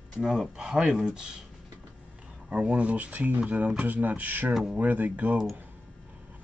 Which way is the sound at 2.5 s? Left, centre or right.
Right.